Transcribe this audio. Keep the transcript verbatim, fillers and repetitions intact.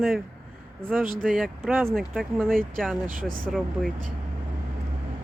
Завжди як праздник, так мене й тяне щось робити.